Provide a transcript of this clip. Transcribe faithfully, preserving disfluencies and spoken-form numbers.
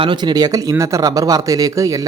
മനോജ് നെടിയാക്കൽ. ഇന്നത്തെ റബ്ബർ വാർത്തയിലേക്ക് എല്ലാ.